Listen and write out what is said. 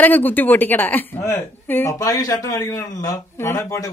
കുത്തി പൊട്ടിക്കടാ. അതെ, പപ്പായ്ക്ക് ഷർട്ട് മേടിക്കണല്ലോ, കടയിൽ പോയിട്ട്.